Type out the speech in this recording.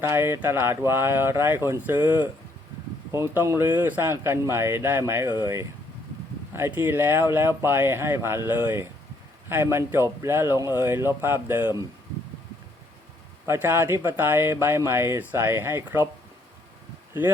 ไทยตลาดวายไร้คนซื้อ คงต้องรื้อสร้างกันใหม่ได้ไหมเอ่ย ไอ้ที่แล้วแล้วไปให้ผ่านเลย ให้มันจบและลงเอยลบภาพเดิม ประชาธิปไตยใบใหม่ใส่ให้ครบ